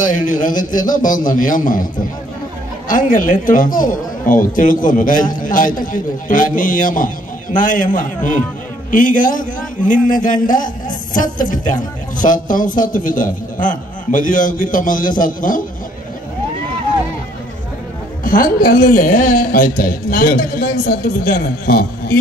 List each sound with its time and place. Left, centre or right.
0.0 s a man's voice: left
2.9 s a man's voice: left
18.2 s a man's voice: left